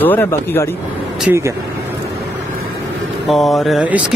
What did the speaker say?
जोर है, बाकी गाड़ी ठीक है। और इसकी।